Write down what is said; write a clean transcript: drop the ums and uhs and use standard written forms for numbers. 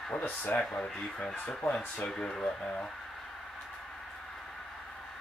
What a sack by the defense. They're playing so good right now.